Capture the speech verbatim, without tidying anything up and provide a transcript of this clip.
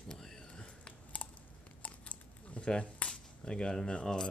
My, uh... Okay, I got it now. Oh,